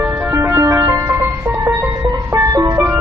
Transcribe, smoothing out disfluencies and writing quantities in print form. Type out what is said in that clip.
(no speech)